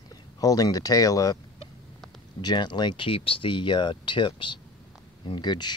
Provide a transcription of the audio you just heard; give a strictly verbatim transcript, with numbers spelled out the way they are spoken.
Holding the tail up gently keeps the uh, tips in good shape.